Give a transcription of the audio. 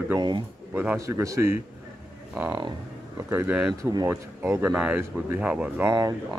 Dome, but as you can see, look like they ain't too much organized, but we have a long